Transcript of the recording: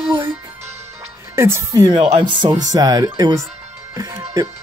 My, it's female. I'm so sad. It was. It.